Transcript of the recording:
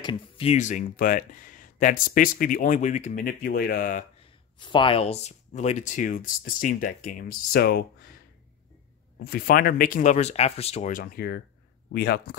Confusing, but that's basically the only way we can manipulate files related to the Steam Deck games. So if we find our Making Lovers Afterstories on here, we have